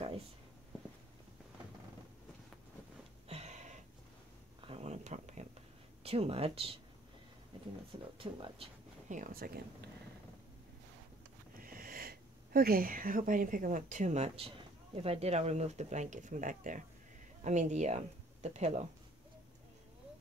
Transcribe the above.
Guys. I don't want to prop him too much. I think that's a little too much. Hang on a second. Okay, I hope I didn't pick him up too much. If I did, I'll remove the blanket from back there. I mean the pillow.